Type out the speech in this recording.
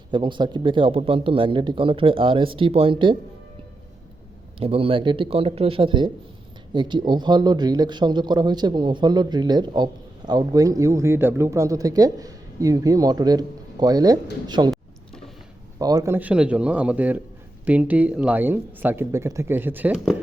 এবং সার্কিট ব্রেকারের অপর প্রান্ত ম্যাগনেটিক কন্ডাক্টরের RST পয়েন্টে এবং ম্যাগনেটিক কন্ডাক্টরের সাথে একটি ওভারলোড রিলে সংযোগ করা হয়েছে এবং ওভারলোড রিলের আউটগোয়িং UVW প্রান্ত থেকে ইউভি মোটরের কয়েলে সংযোগ। পাওয়ার কানেকশনের জন্য আমাদের তিনটি line circuit breaker থেকে এসেছে।